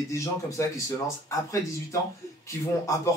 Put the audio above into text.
Des gens comme ça qui se lancent après 18 ans, qui vont apporter.